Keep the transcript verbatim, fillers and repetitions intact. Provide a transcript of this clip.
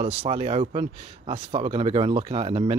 It's slightly open. That's the flat we're going to be going looking at in a minute.